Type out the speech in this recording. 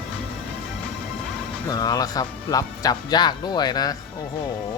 เอาละครับ รับจับยากด้วยนะ โอ้โห